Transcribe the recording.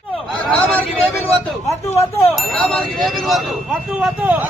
గ్రామానికి వేబిల్ వద్దు. వద్దు వద్దు. గ్రామానికి వేబిల్ వద్దు. వద్దు వద్దు.